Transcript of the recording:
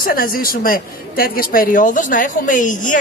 Ξαναζήσουμε τέτοιες περιόδους, να έχουμε υγεία.